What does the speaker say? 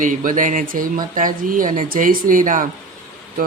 બધાને જય માતાજી અને જય શ્રી રામ. તો.